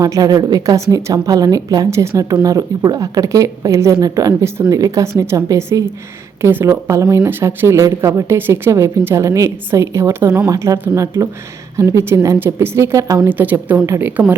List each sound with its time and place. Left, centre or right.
0.0 s a woman's voice: right
7.3 s a woman's voice: right
8.4 s a woman's voice: right
8.7 s a woman's voice: right
13.2 s a woman's voice: right